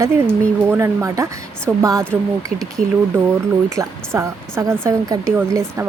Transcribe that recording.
అది మీ ఓన్ అనమాట. So bathroom, కిటికీలు, డోర్లు ఇట్లా సగం సగం కట్టి వదిలేసిన.